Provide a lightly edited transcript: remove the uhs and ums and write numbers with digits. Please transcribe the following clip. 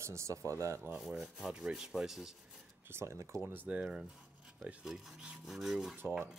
And stuff like that, like where hard to reach places, just like in the corners there, and basically just real tight.